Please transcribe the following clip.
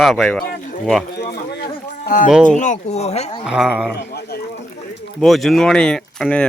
વાહ ભાઈ વાહ, વાહ. બહુ જૂનો કૂવો હે. હા, બહુ જૂનવાણી અને.